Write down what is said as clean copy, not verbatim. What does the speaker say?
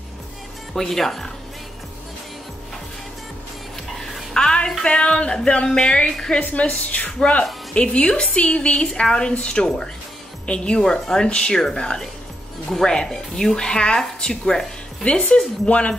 Well, you don't know. I found the Merry Christmas truck. If you see these out in store and you are unsure about it, grab it. You have to grab. This is one of